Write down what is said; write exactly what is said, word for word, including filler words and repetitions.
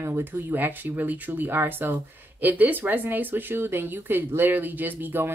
With who you actually really truly are. So if this resonates with you, then you could literally just be going